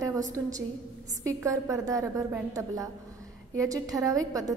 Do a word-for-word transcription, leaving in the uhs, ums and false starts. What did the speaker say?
वस्तूंची स्पीकर, पडदा, rubber band, tabla याची ठराविक पद्धत.